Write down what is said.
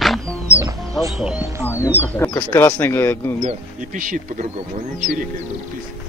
How come? А, Красный. Да, и пищит по-другому, он не чирикает, он писает.